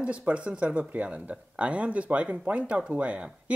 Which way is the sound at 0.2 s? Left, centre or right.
Centre.